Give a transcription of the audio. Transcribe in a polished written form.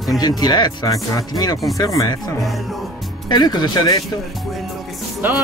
Con gentilezza, anche un attimino con fermezza. Ma... E lui cosa ci ha detto? No,